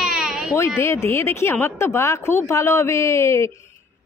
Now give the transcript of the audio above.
ওই দে দে দেখি, আমার তো বা খুব ভালো হবে।